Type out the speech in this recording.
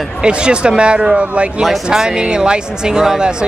It's just a matter of, like, you know, timing and licensing and all that. So.